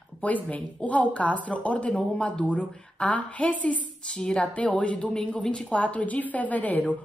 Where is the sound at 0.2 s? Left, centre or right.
Left.